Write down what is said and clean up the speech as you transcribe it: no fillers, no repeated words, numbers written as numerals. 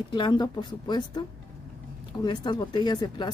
Reciclando, por supuesto, con estas botellas de plástico.